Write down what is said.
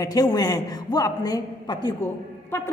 बैठे हुए हैं, वो अपने पति को पत्र।